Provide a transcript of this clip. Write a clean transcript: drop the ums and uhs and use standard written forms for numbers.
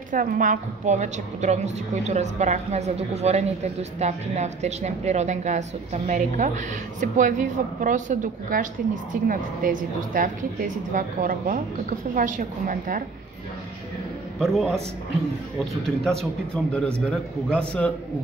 Малко повече подробности, които разбрахме за договорените доставки на втечнен природен газ от Америка, се появи въпроса до кога ще ни стигнат тези доставки, тези два кораба. Какъв е вашия коментар? Първо, аз от сутринта се опитвам да разбера кога са